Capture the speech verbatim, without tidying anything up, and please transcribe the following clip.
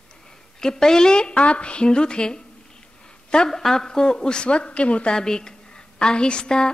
कि पहले आप हिंदू थे, तब आपको उस वक्त के मुताबिक आहिस्ता।